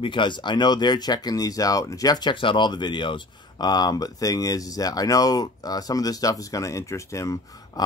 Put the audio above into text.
Because I know they're checking these out, and Jeff checks out all the videos. But the thing is that I know some of this stuff is going to interest him.